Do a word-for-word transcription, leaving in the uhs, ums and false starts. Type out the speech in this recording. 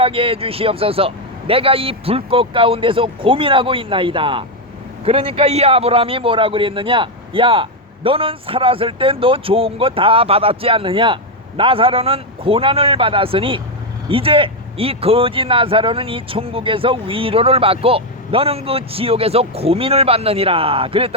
하게 해주시옵소서. 내가 이 불꽃 가운데서 고민하고 있나이다. 그러니까 이 아브라함이 뭐라 그랬느냐? 야, 너는 살았을 때 너 좋은 거 다 받았지 않느냐? 나사로는 고난을 받았으니 이제 이 거지 나사로는 이 천국에서 위로를 받고 너는 그 지옥에서 고민을 받느니라. 그랬다.